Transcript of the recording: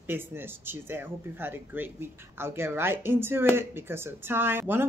Business Tuesday. I hope you've had a great week. I'll get right into it because of time. One of